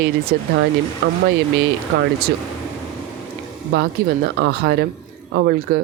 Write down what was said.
വീതിച്ച ധാന്യം അമ്മായിയമ്മയെ കാണിച്ചു. ബാക്കി വന്ന ആഹാരം അവൾക്ക്.